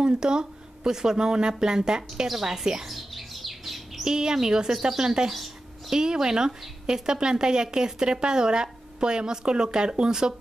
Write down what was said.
Junto pues forma una planta herbácea. Y amigos, esta planta ya que es trepadora, podemos colocar un soporte.